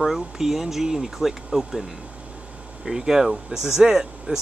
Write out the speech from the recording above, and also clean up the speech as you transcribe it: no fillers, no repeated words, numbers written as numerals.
PNG, and you click open. Here you go. This is it.